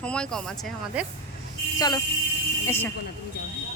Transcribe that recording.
সময় কম আছে আমাদের, চলো এসো।